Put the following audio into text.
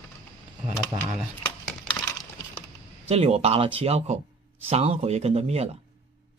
把它拔了。这里我拔了7号口，3号口也跟着灭了。